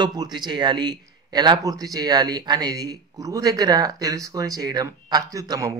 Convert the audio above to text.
పూర్తి చేయాలి, ఎలా పూర్తి చేయాలి అనేది గురువు దగ్గర తెలుసుకొని చేయడం అత్యుత్తమము.